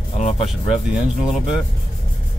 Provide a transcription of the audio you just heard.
I don't know if I should rev the engine a little bit.